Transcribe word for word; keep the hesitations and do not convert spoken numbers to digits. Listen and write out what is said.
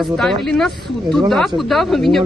Доставили на суд, туда, куда вы меня.